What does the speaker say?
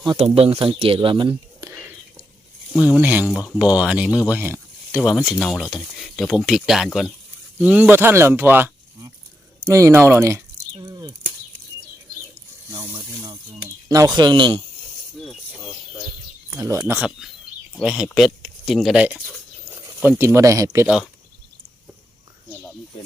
เราต้องเบิ่งสังเกตว่ามัน มือมันแห้งบ่บ่อันนี้มือบ่แห้งแต่ว่ามันสิเน่าแล้วตอนนี้เดี๋ยวผมพลิกด้านก่อนบ่ทันแล้วพอ นี่เน่าแล้วนี่ เน่ามาที่เน่าครึ่งหนึง เน่าเครื่องหนึ่ง เอาไป อร่อยนะครับ ไว้ให้เป็ดกินก็ได้ คนกินบ่ได้ให้เป็ดเอา นี่แหละมันเป็น